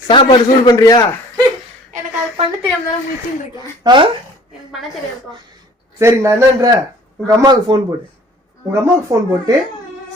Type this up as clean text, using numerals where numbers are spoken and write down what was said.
சாப்பாடு சூடு பண்றியா? எனக்கு அது பண்ண தெரியாம தான் முழிச்சுன்னு இருக்கேன். ஆ? எனக்கு பண்ண தெரியாதுப்பா. சரி, நான் என்னன்ற, உங்க அம்மாவுக்கு ஃபோன் போட்டு, உங்க அம்மாவுக்கு ஃபோன் போட்டு.